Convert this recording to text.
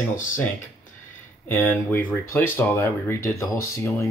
Single sink, and we've replaced all that. We redid the whole ceiling.